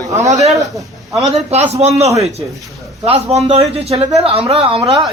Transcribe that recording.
আমাদের ক্লাস বন্ধ হয়েছে, ক্লাস বন্ধ হয়েছে ছেলেদের। আমরা।